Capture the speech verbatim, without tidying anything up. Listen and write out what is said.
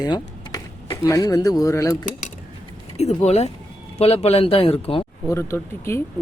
மண் வந்து ஓரளவுக்கு இது போல் பொல பொலன்னு தான் இருக்கும். ஒரு தொட்டிக்கு.